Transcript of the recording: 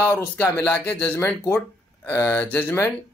और उसका मिला के जजमेंट।